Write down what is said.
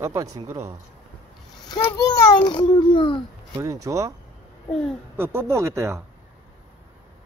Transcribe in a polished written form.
아빠 징그러. 서진이 안 징그러. 서진 좋아? 응. 뽀뽀하겠다, 야.